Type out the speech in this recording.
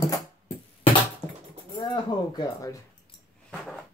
No, God.